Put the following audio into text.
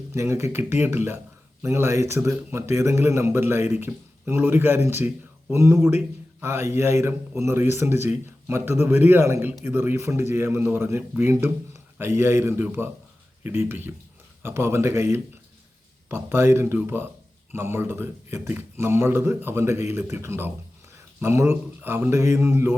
ഞങ്ങൾക്ക് കിട്ടിയിട്ടില്ല, നിങ്ങൾ അയച്ചത് മറ്റേതെങ്കിലും നമ്പറിലായിരിക്കും, നിങ്ങളൊരു കാര്യം ചെയ്യ്, ഒന്നുകൂടി ആ 5000 ഒന്ന് റീസെൻഡ് ചെയ്യ്, മറ്റത് വരികയാണെങ്കിൽ ഇത് റീഫണ്ട് ചെയ്യാമെന്ന് പറഞ്ഞ് വീണ്ടും 5000 രൂപ ഇടിയിപ്പിക്കും. അപ്പോൾ അവന്റെ കയ്യിൽ 10,000 രൂപ നമ്മളുടേത് അവന്റെ കയ്യിലെത്തിയിട്ടുണ്ടാവും. നമ്മൾ അവന്റെ കയ്യിൽ നിന്ന് ലോൺ.